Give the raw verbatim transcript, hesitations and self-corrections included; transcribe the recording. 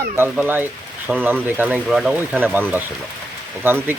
সকালবেলায় শুনলাম যে এখানে ঘোড়াটা ওইখানে বান্ধা ছিল, ওখান থেকে।